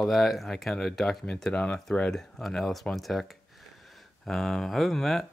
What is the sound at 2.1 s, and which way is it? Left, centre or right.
Speech, centre.